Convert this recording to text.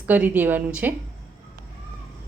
કરી દેવાનું છે.